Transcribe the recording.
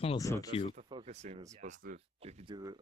Oh, so cute. That's what the focusing is supposed to. If you do the